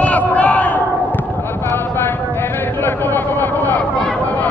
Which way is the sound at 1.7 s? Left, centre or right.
Left.